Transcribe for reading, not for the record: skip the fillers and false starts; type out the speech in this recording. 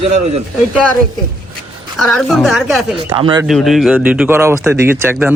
এইটা আর এইটা। আর আরেকজন আর কে আছে? আপনারা ডিউটি করা অবস্থায় দিকে চেক দেন।